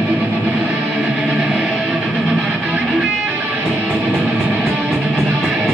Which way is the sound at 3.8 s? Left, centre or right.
Right.